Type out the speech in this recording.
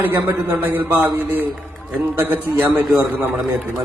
കാണിക്കാൻ പറ്റുന്നുണ്ടെങ്കിൽ ഭാവിയിൽ എന്തൊക്കെ ചെയ്യാൻ പറ്റും അവർക്ക് നമ്മുടെ മേപ്പി.